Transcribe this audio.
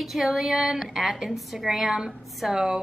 Killian at Instagram. So.